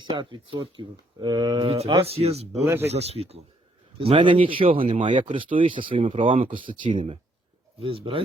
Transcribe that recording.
50% Дивіться, у вас є збор за світло. У мене нічого немає, я користуюся своїми правами конституційними. Ви збираєте?